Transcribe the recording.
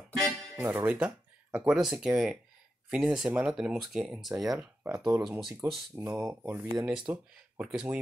Una rolita. Acuérdense que fines de semana tenemos que ensayar para todos los músicos. No olviden esto porque es muy